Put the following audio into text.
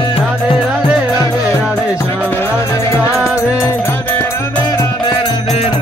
Radhe Radhe Radhe Radhe Shyam Radhe Radhe. Radhe Radhe Radhe Radhe.